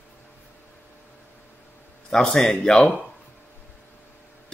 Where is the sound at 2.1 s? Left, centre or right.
Centre.